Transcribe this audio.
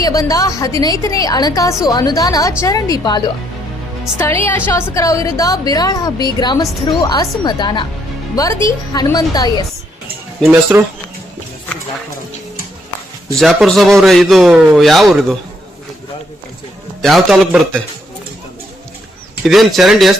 ಬಂದ 15ನೇ ಹಣಕಾಸು ಅನುದಾನ ಚರಂಡಿ ಪಾಲು. ಸ್ಥಳೀಯ ಶಾಸಕರ ವಿರುದ್ಧ ಬಿರಾಳ ಬಿ ಗ್ರಾಮಸ್ಥರು ಅಸಮಾಧಾನ. ವರದಿ ಹನುಮಂತ ಎಸ್. ನಿಮ್ಮ ಹೆಸರು? ಜಾಫರ್ ಸಾಬ್ ಅವ್ರೆ, ಇದು ಯಾವ ಊರಿದು? ಯಾವ ತಾಲೂಕ್ ಬರುತ್ತೆ? ಇದೇನ್ ಚರಂಡಿ ಎಷ್ಟು?